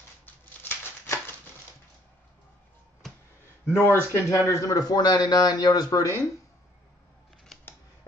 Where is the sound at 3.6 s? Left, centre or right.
Left.